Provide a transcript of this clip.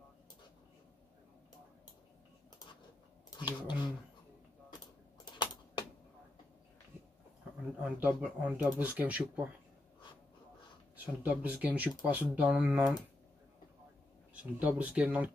Un doubles game, je sais pas. C'est un doubles game, je sais pas, c'est dans non. C'est un doubles game non.